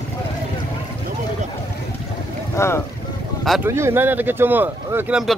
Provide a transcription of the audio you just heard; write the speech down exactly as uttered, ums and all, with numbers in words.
Ah, hatujui nani atakayechomoa. Kila mtu.